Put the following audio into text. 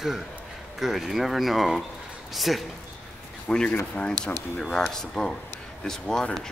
Good, good. You never know. Sit. When you're going to find something that rocks the boat. This water.